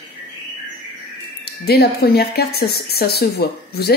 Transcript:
Dès la première carte, ça se voit. Vous